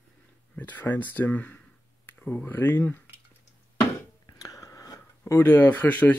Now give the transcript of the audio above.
Mit feinstem Urin. Oder erfrischt euch.